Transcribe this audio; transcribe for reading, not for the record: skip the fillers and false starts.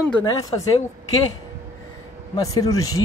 Né? Fazer o quê? Uma cirurgia.